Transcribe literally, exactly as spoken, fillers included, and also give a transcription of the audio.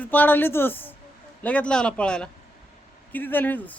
पाडाली तूस, लगेच लागला पळायला. किती झाली तूस?